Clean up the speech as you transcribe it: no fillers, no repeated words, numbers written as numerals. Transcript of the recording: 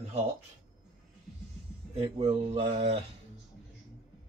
Hot, it will.